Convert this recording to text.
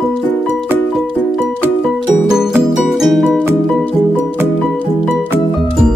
(no speech)